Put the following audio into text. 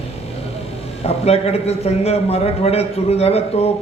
आपल्याकडे तर संघ मराठवाड्यात सुरू झाला तो.